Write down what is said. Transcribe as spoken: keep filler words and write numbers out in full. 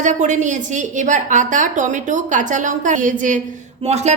করে নিয়েছি। এবার আদা, টমেটো, কাঁচা লঙ্কা দিয়ে যে মশলা।